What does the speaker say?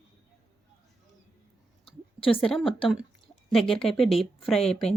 చూసారా, మొత్తం దగ్గరికి అయిపోయి డీప్ ఫ్రై అయిపోయింది.